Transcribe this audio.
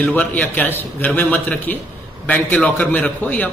Silver या cash घर में मत रखिए, बैंक के लॉकर में रखो या।